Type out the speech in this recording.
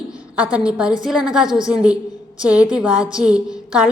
అతన్ని పరిశీలనగా చూసింది. చేతి వాచి కళ్ళ.